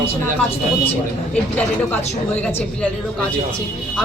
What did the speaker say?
না, কাজ তো হচ্ছে, এমপিল্যাডেরও কাজ শুরু হয়ে গেছে, এমপিল্যাডেরও কাজ হচ্ছে।